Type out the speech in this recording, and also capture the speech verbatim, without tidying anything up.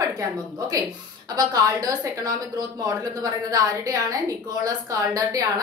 പഠിക്കാൻ പോകുന്നത്. ഓക്കെ, അപ്പൊ Calder's economic growth model എന്ന് പറയുന്നത് ആരുടെയാണ്? നിക്കോളസ് കാൾഡറുടെ ആണ്.